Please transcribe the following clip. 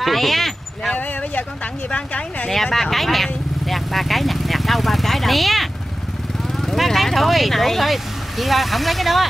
Nè. Nè, bây giờ con tặng gì ba cái nè. Nè ba cái nè. Nè ba cái nè. Nè đâu ba cái đâu? Nè. Ba cái thôi, đủ thôi. Chị không lấy cái đó.